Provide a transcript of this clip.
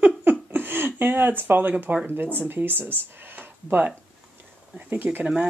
Yeah, it's falling apart in bits and pieces. But I think you can imagine.